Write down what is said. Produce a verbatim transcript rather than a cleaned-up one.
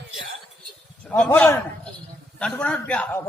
ஆ, போடுறேன். தண்டு போனா.